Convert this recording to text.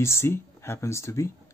BC happens to be